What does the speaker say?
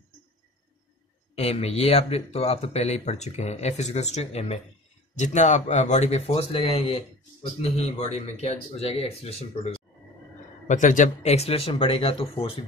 ma। ये आप तो पहले ही पढ़ चुके हैं, F is equals to ma। जितना आप बॉडी पे फोर्स लगाएंगे उतनी ही बॉडी में क्या हो जाएगा, एक्सेलरेशन प्रोड्यूस। मतलब जब एक्सेलरेशन बढ़ेगा तो फोर्स भी।